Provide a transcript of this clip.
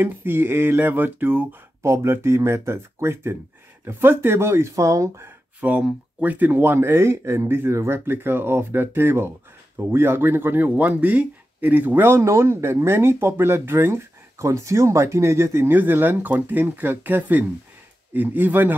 NCEA Level 2 Probability Methods question. The first table is found from question 1A, and this is a replica of the table. So we are going to continue 1B. It is well known that many popular drinks consumed by teenagers in New Zealand contain caffeine in even